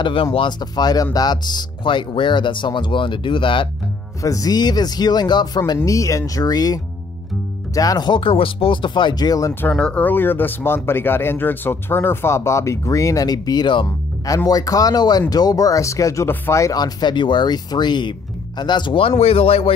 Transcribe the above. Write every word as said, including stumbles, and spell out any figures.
Of him, wants to fight him. That's quite rare that someone's willing to do that. Fiziev is healing up from a knee injury. Dan Hooker was supposed to fight Jalin Turner earlier this month, but he got injured, so Turner fought Bobby Green and he beat him. And Moicano and Dober are scheduled to fight on February third. And that's one way the lightweight